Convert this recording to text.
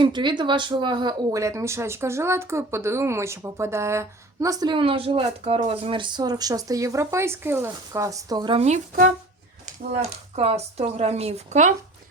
Всім привіт, до вашої уваги огляд мішечка з жилеткою. Подивимося, що попадає. На столі у нас жилетка розмір 46 європейський, легка 100 грамівка. Легка 100 грамівка.